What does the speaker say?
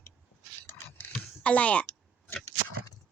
อะไรอะ